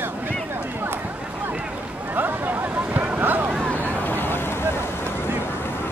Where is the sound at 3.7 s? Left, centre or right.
Left.